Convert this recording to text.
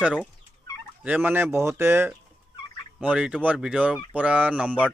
বিচাৰোঁ যে মানে বহুতে মোৰ ইউটিউবৰ ভিডিঅ'ৰ পৰা নম্বৰ।